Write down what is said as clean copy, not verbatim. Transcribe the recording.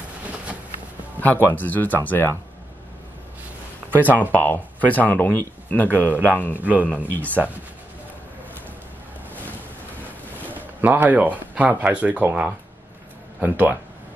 它的管子就是长这样，非常的薄，非常的容易让热能逸散。然后还有它的排水孔啊，很短。